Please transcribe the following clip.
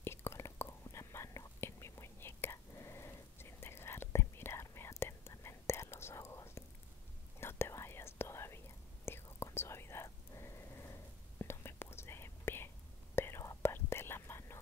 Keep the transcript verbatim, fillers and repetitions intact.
Y colocó una mano en mi muñeca sin dejar de mirarme atentamente a los ojos. No te vayas todavía, dijo con suavidad. No me puse en pie, pero aparté la mano.